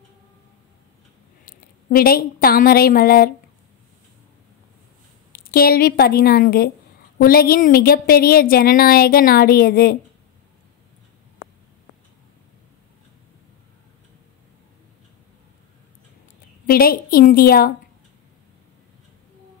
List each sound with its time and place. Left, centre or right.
1.4 s a woman's voice: left
5.3 s a woman's voice: left
16.6 s a woman's voice: left